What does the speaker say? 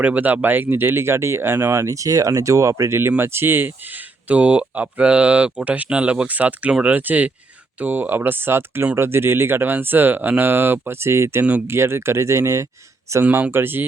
આપણે બધા બાઇકની રેલી કાઢી આવવાની છે અને જો આપણે રેલીમાં છીએ તો આપણે કોઠાસણા લગભગ 7 કિલોમીટર છે, તો આપણે 7 કિલોમીટરથી રેલી કાઢવાની છે અને પછી તેનું ઘેર ઘરે જઈને સન્માન કરશી.